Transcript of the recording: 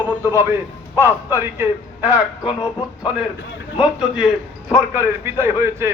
ঐক্যবদ্ধভাবে 5 তারিখে এক গণ অভ্যুত্থানের মধ্য দিয়ে সরকারের বিদায় হয়েছে।